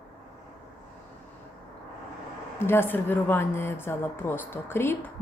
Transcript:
Для сервірування я взяла просто кріп.